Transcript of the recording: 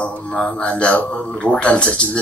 അതിന്റെ റൂട്ട് അനുസരിച്ച്.